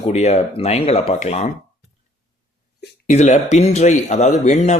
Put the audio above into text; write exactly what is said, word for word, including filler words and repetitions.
கூடிய நயங்களை பார்க்கலாம். இதுல பின்றை, அதாவது வெண்ண.